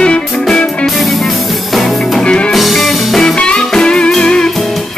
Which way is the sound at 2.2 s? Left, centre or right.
Left.